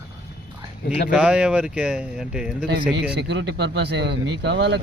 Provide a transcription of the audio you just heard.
నీకా ఎవరికే అంటే ఎందుకు? మీకు సెక్యూరిటీ పర్పస్ మీకు కావాలా?